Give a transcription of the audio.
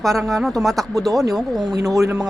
Parang ano, tumatakbo doon. Ewan ko kung hinuhuli ng mga